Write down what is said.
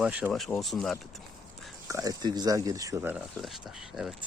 Yavaş yavaş olsunlar dedim. Gayet de güzel gelişiyorlar arkadaşlar. Evet.